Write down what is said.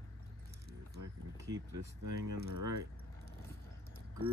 See if I can keep this thing in the right groove.